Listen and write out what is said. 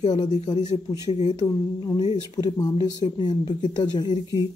के आला अधिकारी से पूछे गए तो उन्होंने इस पूरे मामले से अपनी अनभिज्ञता जाहिर की।